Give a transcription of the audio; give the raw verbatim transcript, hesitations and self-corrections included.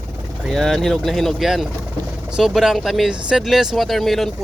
Ayan, hinog na hinog yan. Sobrang tamis. Seedless watermelon po.